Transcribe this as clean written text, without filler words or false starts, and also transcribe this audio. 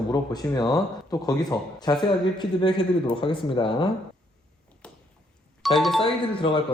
물어보시면 또 거기서 자세하게 피드백 해드리도록 하겠습니다. 자, 이제 사이즈를 들어갈